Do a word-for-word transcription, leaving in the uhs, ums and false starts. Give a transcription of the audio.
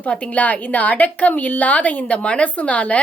பாத்தீங்களா, இந்த அடக்கம் இல்லாத இந்த மனசுனால.